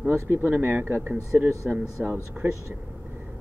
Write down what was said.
Most people in America consider themselves Christian.